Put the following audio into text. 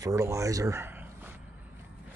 Fertilizer.